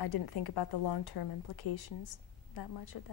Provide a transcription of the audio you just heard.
I didn't think about the long-term implications that much at that.